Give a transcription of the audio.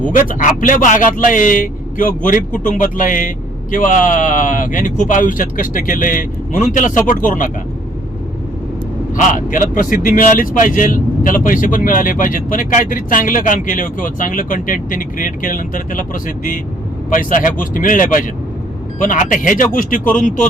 उगाच आपल्या भागातला आहे किंवा गरीब कुटुंबातला आहे किंवा यांनी खूप आयुष्यात कष्ट केले म्हणून त्याला सपोर्ट करू नका. हा, त्याला प्रसिद्धी मिळालीच पाहिजे, त्याला पैसे पण मिळाले पाहिजेत, पण एक काहीतरी चांगलं काम केलं किंवा चांगलं कंटेंट त्यांनी क्रिएट केल्यानंतर त्याला प्रसिद्धी, पैसा ह्या गोष्टी मिळाल्या पाहिजेत. पण आता ह्या ज्या गोष्टी करून तो